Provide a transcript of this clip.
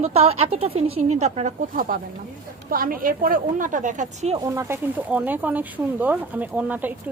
তাও এতটা ফিনিশিং কিন্তু আপনারা কোথাও পাবেন না। তো আমি এরপরে ওড়নাটা দেখাচ্ছি। ওড়নাটা কিন্তু অনেক অনেক সুন্দর। আমি ওড়নাটা একটু।